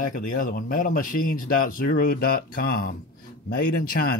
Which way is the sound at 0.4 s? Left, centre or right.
Left.